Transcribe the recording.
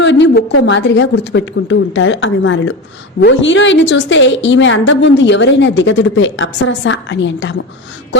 Heroine ని ఒక్కో మాదిరిగా గుర్తుపెట్టుకుంటూ ఉంటారు అభిమానులు. ఓ హీరోయిన్ ని చూస్తే ఈమె అందం ముందు ఎవరైనా దిగదుడిపే అప్సరస అని అంటాము.